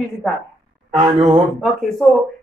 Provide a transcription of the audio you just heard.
Musical. Ah, no. Okay, so.